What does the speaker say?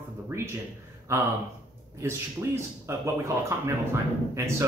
Of the region is Chablis what we call a continental climate. And so